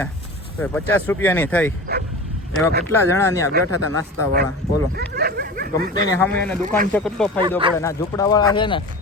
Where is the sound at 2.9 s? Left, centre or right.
Centre.